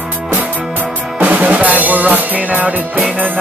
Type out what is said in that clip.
The band were rocking out, it's been a